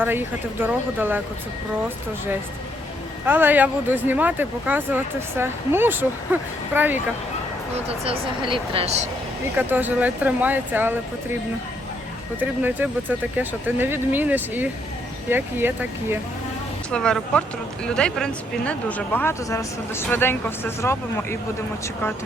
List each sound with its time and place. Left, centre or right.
0.0 s speech: centre
3.2 s speech: centre
7.9 s speech: right
9.6 s speech: centre
12.4 s speech: centre
16.9 s speech: centre